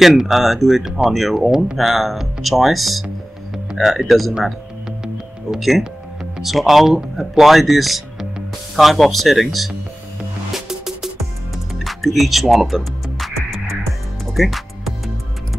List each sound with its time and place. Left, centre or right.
0.3 s speech: centre
1.5 s speech: centre
1.8 s speech: centre
5.6 s speech: centre
10.5 s music: centre